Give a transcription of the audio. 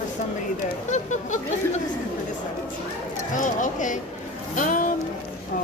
Somebody that for this. Oh, okay.